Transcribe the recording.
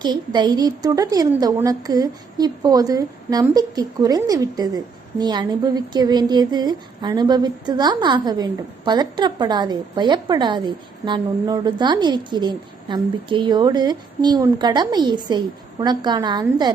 தைரியத்துடன் இருந்த உனக்கு இப்போது நம்பிக்கை குறைந்து விட்டது. நீ அனுபவிக்க வேண்டியது அனுபவித்துதான் ஆக வேண்டும். பதற்றப்படாதே, பயப்படாதே. நான் உன்னோடு தான் இருக்கிறேன். நம்பிக்கையோடு நீ உன் கடமையை செய். உனக்கான அந்த